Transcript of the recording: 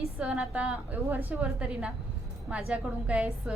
सण आता वर्षभर तरी ना माझ्याकडून काय सण.